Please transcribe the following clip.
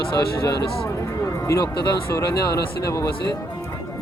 Nasıl aşacağınız. Bir noktadan sonra ne anası ne babası.